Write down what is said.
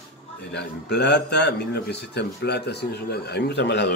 En plata, miren lo que es esta en plata. A mí me gusta más la dorada.